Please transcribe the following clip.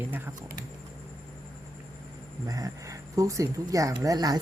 นะครับผม นะฮะทุกสิ่งทุกอย่างและหลาย